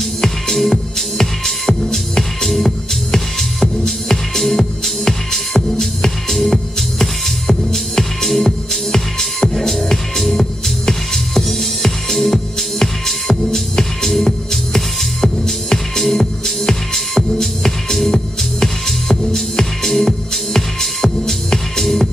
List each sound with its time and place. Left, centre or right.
0.2 s music: centre
16.0 s music: centre